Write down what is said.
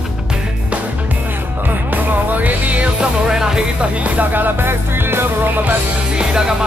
Indian summer and I hate the heat. I got a backstreet lover on the passenger seat. I got my